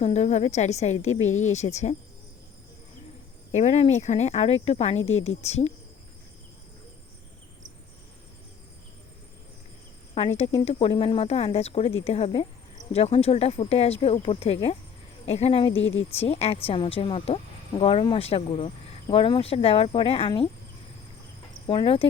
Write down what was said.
সুন্দরভাবে চারি সাইড দিয়ে বেরিয়ে এসেছে। এবার আমি এখানে আরও একটু পানি দিয়ে দিচ্ছি। পানিটা কিন্তু পরিমাণ মতো আন্দাজ করে দিতে হবে। যখন ঝোলটা ফুটে আসবে উপর থেকে, এখানে আমি দিয়ে দিচ্ছি 1 চামচের মতো গরম মশলা গুঁড়ো। গরম মশলা দেওয়ার পরে আমি 15 থেকে